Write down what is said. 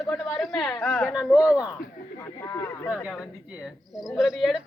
கொண்டு வருமே. என்ன நோவா? வந்துச்சு. உங்களுக்கு எடுத்து.